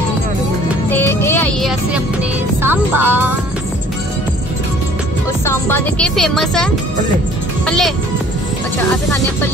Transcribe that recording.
ते एह् आई गे अस अपने सांबा। और सांबा दे केह् फेमस ऐ? भल्ले। भल्ले। अच्छा, अस खन्ने आं भल्ले।